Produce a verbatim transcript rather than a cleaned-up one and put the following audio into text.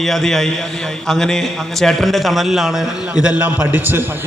വയ്യാതെയായി. അങ്ങനെ ചേട്ടന്റെ തണലിലാണ് ഇതെല്ലാം പഠിച്ച്.